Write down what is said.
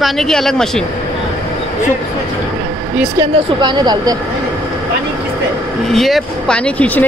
सुखाने की अलग मशीन, इसके अंदर सुखाने डालते हैं। पानी खींचते हैं। ये पानी खींचने।